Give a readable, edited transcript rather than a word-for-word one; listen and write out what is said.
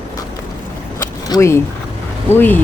Uy. Uy.